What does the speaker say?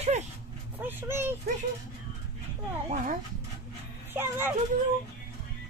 Wish, wish, wish. What?